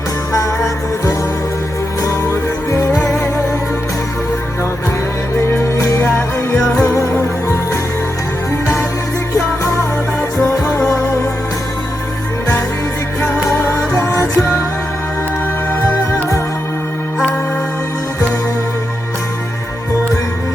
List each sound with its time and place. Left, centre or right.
2.0 s music: left
5.7 s music: left
6.1 s music: centre
6.8 s music: left
13.5 s music: left
14.1 s music: left